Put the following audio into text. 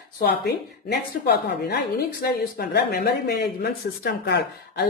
Swapping. Next பார்த்தோம் அப்படின்னா யூனிக்ஸ்ல use பண்ற memory management system call. அது.